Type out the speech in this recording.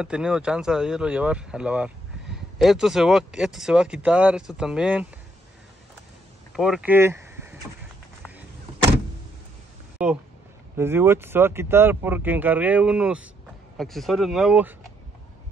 He tenido chance de irlo a llevar a lavar. Esto se va a quitar, esto también, porque les digo, esto se va a quitar porque encargué unos accesorios nuevos.